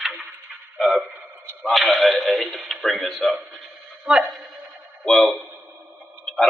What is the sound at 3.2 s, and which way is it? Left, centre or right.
Speech, right.